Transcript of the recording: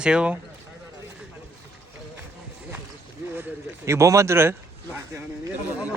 안녕하세요. 이거 뭐 만들어요?